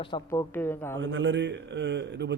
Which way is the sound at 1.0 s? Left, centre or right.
Right.